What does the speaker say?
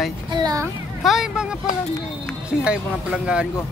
Hello. Hi mga palanggaan. Say hi mga palanggaan ko.